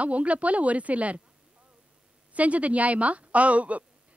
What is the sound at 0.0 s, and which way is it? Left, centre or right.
A man's voice, right.